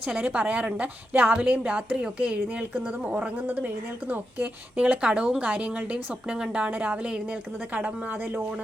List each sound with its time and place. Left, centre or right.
0.1 s a woman's voice: right
4.9 s a woman's voice: centre; by 8.4 s right